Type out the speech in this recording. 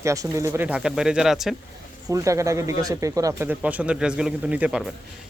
Cash on delivery, ঢাকার বাইরে যারা আছেন ফুল টাকাটাকে বিকাশে পে করে আপনাদের পছন্দের ড্রেসগুলো কিন্তু নিতে পারবেন।